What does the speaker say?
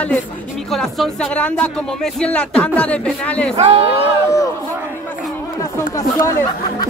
Y mi corazón se agranda como Messi en la tanda de penales. Ninguna son casuales.